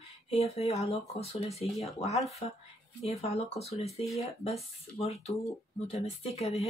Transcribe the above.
هي في علاقة ثلاثية وعارفة إن هي في علاقة ثلاثية، بس برضو متمسكة بها.